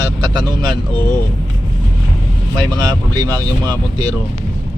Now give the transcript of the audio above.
Katanungan o may mga problema ang inyong mga Montero.